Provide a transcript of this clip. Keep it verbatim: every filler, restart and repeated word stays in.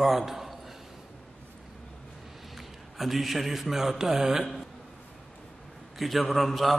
बाद हदीस शरीफ में आता है कि जब रमज़ान।